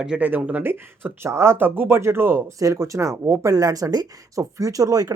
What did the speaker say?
Budget అయితే ఉంటుందండి. So చాలా తక్కువ బడ్జెట్లో సేల్కి వచ్చిన ఓపెన్ ల్యాండ్స్ అండి. సో ఫ్యూచర్లో ఇక్కడ.